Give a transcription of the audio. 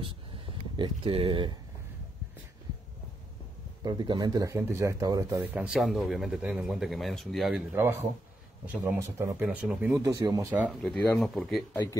Prácticamente la gente ya a esta hora está descansando, obviamente teniendo en cuenta que mañana es un día hábil de trabajo. Nosotros vamos a estar apenas unos minutos y vamos a retirarnos porque hay que